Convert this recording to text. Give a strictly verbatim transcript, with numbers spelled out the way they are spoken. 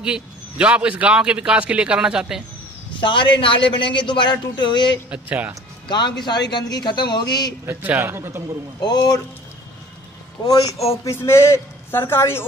की जो आप इस गांव के विकास के लिए करना चाहते हैं? सारे नाले बनेंगे दोबारा टूटे हुए। अच्छा। गांव की सारी गंदगी खत्म होगी। अच्छा। खत्म करूंगा। और कोई ऑफिस में सरकारी।